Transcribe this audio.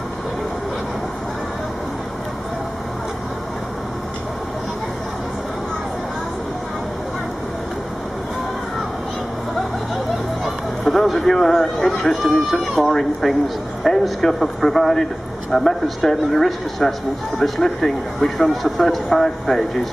For those of you who are interested in such boring things, Ainscough have provided a method statement and risk assessments for this lifting, which runs to 35 pages.